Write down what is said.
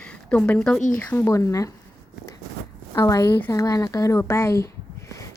ตรงเป็นเก้าอี้ข้างบนนะ เอาไว้สร้างบ้านแล้วก็กระโดดไป